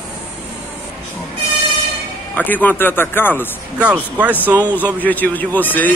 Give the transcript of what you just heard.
Aqui com o atleta Carlos. Carlos, quais são os objetivos de vocês?